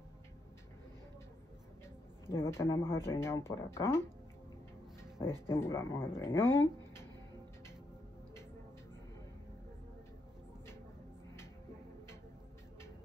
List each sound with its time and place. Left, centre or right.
2.3 s speech: centre
5.5 s speech: centre